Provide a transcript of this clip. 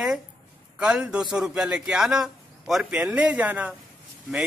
कल 200 रुपया लेके आना और पेन ले जाना। मैं।